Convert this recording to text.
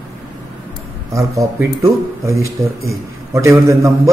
are copied to register A. Whatever the number.